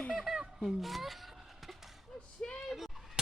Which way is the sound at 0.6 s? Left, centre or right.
Centre.